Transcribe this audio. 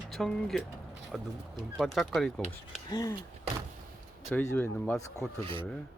청개. 아, 눈 반짝거리는 거 보십시오. 저희 집에 있는 마스코트들.